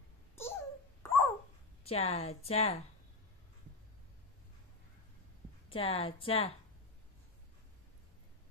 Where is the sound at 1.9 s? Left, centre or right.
Centre.